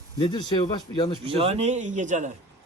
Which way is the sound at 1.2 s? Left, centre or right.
Centre.